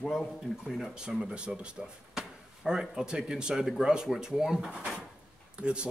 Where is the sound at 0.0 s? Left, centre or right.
Centre.